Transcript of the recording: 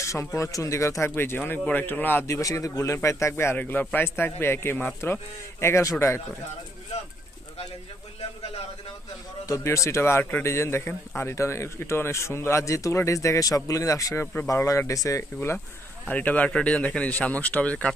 সম্পূর্ণ চুন্দি করা থাকবে, এই যে অনেক বড় একটা ওড়না, আর দুই পাশে কিন্তু গোল্ডেন পাইপ থাকবে। আর এগুলোর প্রাইস থাকবে একে মাত্র 1100 টাকা করে। তো ভিউয়ার্স, এটা আরেকটা ডিজাইন দেখেন, আর এটা অনেক সুন্দর। আর যেহেতুগুলো ড্রেস দেখে সবগুলো কিন্তু আসলে আপনার ভালো লাগার ড্রেসে এগুলা। আর এটা আরেকটা ডিজাইন দেখেন, এই যে সামনে হবে।